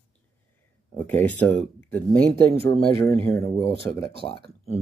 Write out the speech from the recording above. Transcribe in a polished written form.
Okay, so the main things we're measuring here, and we're also going to clock.